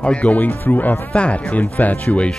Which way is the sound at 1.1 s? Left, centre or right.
Left.